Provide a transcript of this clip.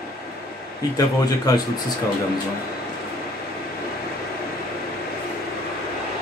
İlk defa hoca karşılıksız kaldı yalnız bana.